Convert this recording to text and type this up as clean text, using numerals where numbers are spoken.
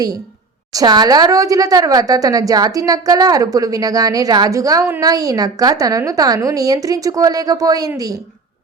చాలా రోజుల తర్వాత తన జాతి నక్కల అరుపులు వినగానే రాజుగా ఉన్న ఈ నక్క తనను తాను నియంత్రించుకోలేకపోయింది.